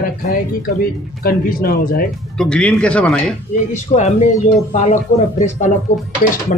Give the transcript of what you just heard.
रखा है कि कभी कंफ्यूज ना हो जाए। तो ग्रीन कैसे बनाइए? ये इसको हमने जो पालक को ना, फ्रेश पालक को पेस्ट बना।